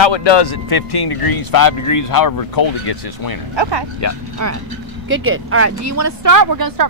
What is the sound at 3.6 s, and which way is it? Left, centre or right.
Speech, right.